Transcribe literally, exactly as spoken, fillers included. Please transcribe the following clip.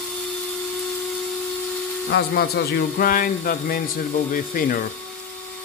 As much as you grind, that means it will be thinner.